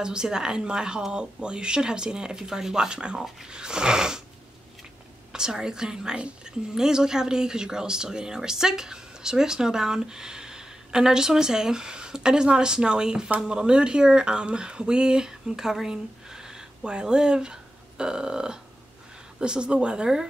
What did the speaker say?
Guys will see that in my haul. Well, you should have seen it if you've already watched my haul. Sorry, clearing my nasal cavity because your girl is still getting over sick. So we have Snowbound, and I just want to say it is not a snowy, fun little mood here. I'm covering where I live. This is the weather.